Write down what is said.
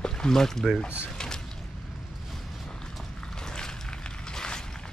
Muck boots.